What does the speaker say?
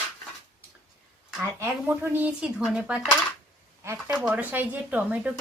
আর এক মুঠো নিয়েছি ধনে পাতা, একটা বড় সাইজের টমেটো।